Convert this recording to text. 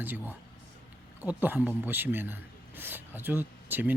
가지고 꽃도 한번 보시면은 아주 재밌는.